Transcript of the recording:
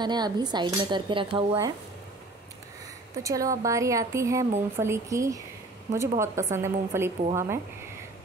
मैंने अभी साइड में करके रखा हुआ है। तो चलो अब बारी आती है मूंगफली की। मुझे बहुत पसंद है मूंगफली पोहा में।